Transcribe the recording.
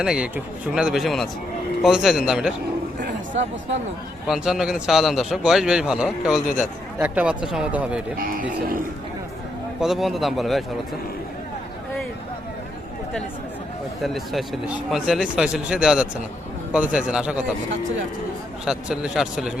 নাকি একটু শুকনাতে বেশি মনে হচ্ছে। কত চাইছেন দাম এটার? 55 কিন্তু চাওয়া দাম দর্শক। বয়স বেশ ভালো, কেবল দুই দাঁত, একটা বাচ্চা সম্ভবত হবে এটির দিচ্ছে। কত পর্যন্ত দাম বলে ভাই সর্বোচ্চ? 45, 46, 45, 46-এ দেওয়া যাচ্ছে না। কত চাইছেন? আশা কত আপনার? 47, 48।